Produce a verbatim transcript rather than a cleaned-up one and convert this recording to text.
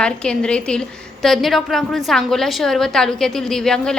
केंद्र येथील तज्ज्ञ डॉक्टरांकडून सांगोला शहर व तालुक्यातील दिव्यांग.